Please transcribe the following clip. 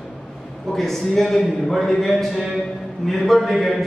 Okay, Cl એ નિર્બળ ligand છે. નિર્બળ ligand.